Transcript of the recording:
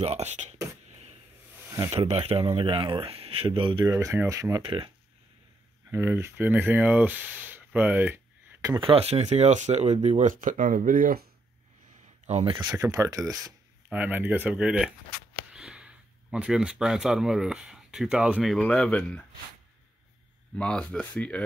Exhaust. And put it back down on the ground, or should be able to do everything else from up here. If anything else, if I come across anything else that would be worth putting on a video, I'll make a second part to this. All right, man, you guys have a great day. Once again, this is Bryant's Automotive, 2011 Mazda CX.